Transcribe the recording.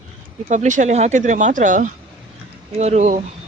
ಈ ಪಬ್ಲಿಷಲ್ಲಿ ಹಾಕಿದರೆ ಮಾತ್ರ ಇವರು.